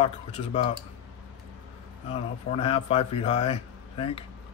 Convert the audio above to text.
Which is about, I don't know, 4.5, 5 feet high, I think.